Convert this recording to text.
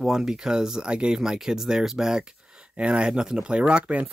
One, because I gave my kids theirs back, and I had nothing to play Rock Band.